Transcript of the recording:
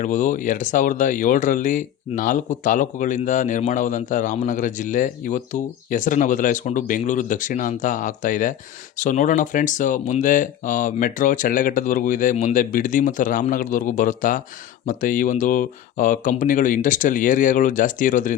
ಹೇಳ್ಬೋದು. 2007ರಲ್ಲಿ 4 ತಾಲೂಕುಗಳಿಂದ ನಿರ್ಮಾಣವಾದಂಥ ರಾಮನಗರ ಜಿಲ್ಲೆ ಇವತ್ತು ಹೆಸರನ್ನು ಬದಲಾಯಿಸಿಕೊಂಡು ಬೆಂಗಳೂರು ದಕ್ಷಿಣ ಅಂತ ಆಗ್ತಾ ಇದೆ. ಸೊ ನೋಡೋಣ ಫ್ರೆಂಡ್ಸ್, ಮುಂದೆ ಮೆಟ್ರೋ ಚಳ್ಳಘಟ್ಟದವರೆಗೂ ಇದೆ, ಮುಂದೆ ಬಿಡದಿ ಮತ್ತು ರಾಮನಗರದವರೆಗೂ ಬರುತ್ತಾ? ಮತ್ತು ಈ ಒಂದು ಕಂಪ್ನಿಗಳು, ಇಂಡಸ್ಟ್ರಿಯಲ್ ಏರಿಯಾಗಳು ಜಾಸ್ತಿ ಇರೋದ್ರಿಂದ.